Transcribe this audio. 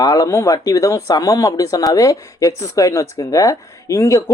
காலமும் வட்டி வீதமும் சமம் அப்படின்னு சொன்னாவே எக்ஸ் ஸ்கொயர்னு வச்சுக்கோங்க. இங்கே.